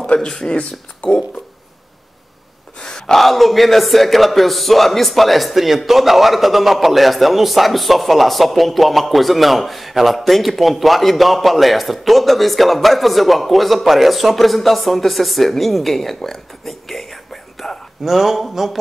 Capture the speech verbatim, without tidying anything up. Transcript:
Tá difícil, desculpa. A Lumena é ser aquela pessoa, a Miss Palestrinha, toda hora tá dando uma palestra. Ela não sabe só falar, só pontuar uma coisa, não. Ela tem que pontuar e dar uma palestra. Toda vez que ela vai fazer alguma coisa, parece uma apresentação de T C C. Ninguém aguenta, ninguém aguenta. Não, não pode.